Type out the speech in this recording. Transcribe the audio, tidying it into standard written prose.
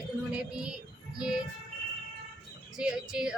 उन्होंने भी ये जे जे।